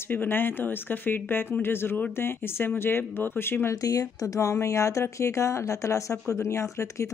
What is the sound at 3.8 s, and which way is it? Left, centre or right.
Speech, left.